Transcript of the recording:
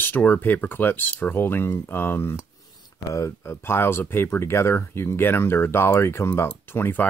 Store paper clips for holding piles of paper together. You can get them. They're $1. You come about 25.